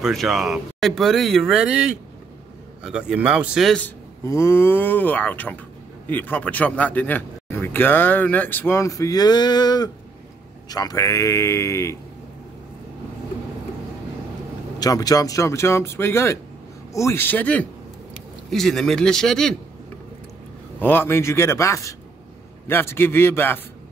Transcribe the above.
Job. Hey buddy, you ready? I got your mouses. Ooh, ow, chomp. You proper chomp that, didn't you? Here we go, next one for you. Chompy. Chompy chomps, chompy chomps. Where you going? Oh, he's shedding. He's in the middle of shedding. Oh, that means you get a bath. You have to give you a bath.